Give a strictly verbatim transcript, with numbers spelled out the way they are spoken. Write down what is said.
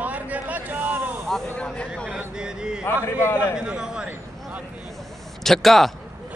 आखिरी बॉल है। छक्का।